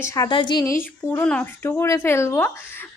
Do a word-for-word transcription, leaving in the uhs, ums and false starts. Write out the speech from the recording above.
সাদা জিনিস পুরো নষ্ট করে ফেলবো।